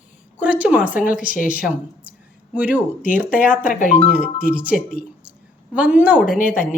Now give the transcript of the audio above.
കുറച്ചു മാസങ്ങൾക്ക് ശേഷം ഗുരു തീർത്ഥയാത്ര കഴിഞ്ഞ് തിരിച്ചെത്തി. വന്ന ഉടനെ തന്നെ.